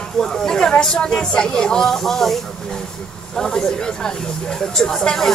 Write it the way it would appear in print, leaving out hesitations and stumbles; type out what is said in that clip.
那个 restaurant 呢，小叶哦哦。